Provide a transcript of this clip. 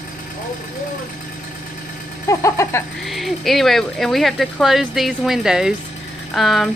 Anyway, and we have to close these windows.